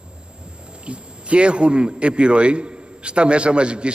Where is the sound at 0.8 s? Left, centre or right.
Right.